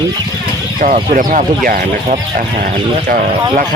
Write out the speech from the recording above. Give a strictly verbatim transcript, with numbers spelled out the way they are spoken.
ก็คุณภาพทุกอย่างนะครับ อาหารก็ราคา